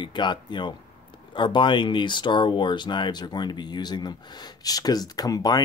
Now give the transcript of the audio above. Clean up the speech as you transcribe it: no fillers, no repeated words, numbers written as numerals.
got, you know, are buying these Star Wars knives are going to be using them, just because combining